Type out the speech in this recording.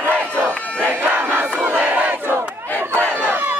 Reclama su derecho. El pueblo.